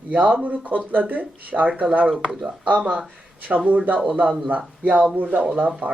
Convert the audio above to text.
Yağmuru kodladı, şarkılar okudu. Ama çamurda olanla yağmurda olan farklı.